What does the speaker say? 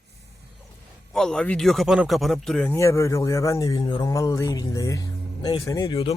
Vallahi video kapanıp kapanıp duruyor. Niye böyle oluyor ben de bilmiyorum. Vallahi billahi. Neyse, ne diyordum?